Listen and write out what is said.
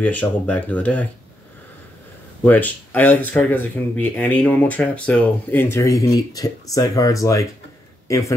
Get shuffled back into the deck. Which, I like this card because it can be any normal trap, so in theory you can set cards like Infinite.